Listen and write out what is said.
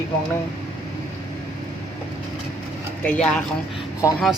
อีกหม่องหนึ่ง กะยาของเฮา